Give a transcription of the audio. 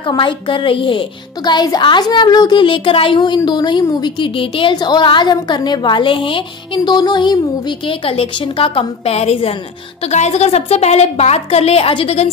कमाई कर रही है। तो गाइज आज मैं आप लोगों के लिए लेकर आई हूँ इन दोनों ही मूवी की डिटेल्स और आज हम करने वाले हैं इन दोनों ही मूवी के कलेक्शन का कंपैरिजन। तो गाइज अगर सबसे पहले बात कर ले अजय देवगन।